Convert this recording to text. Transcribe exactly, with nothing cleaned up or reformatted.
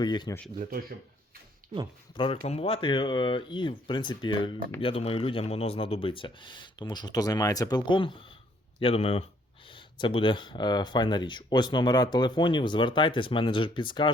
Їхню для того, щоб, ну, прорекламувати. е, І, в принципі, я думаю, людям воно знадобиться. Тому що хто займається пилком, я думаю, це буде е, файна річ. Ось номера телефонів, звертайтесь, менеджер підскаже.